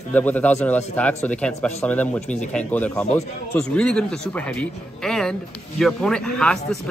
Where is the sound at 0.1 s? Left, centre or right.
Centre.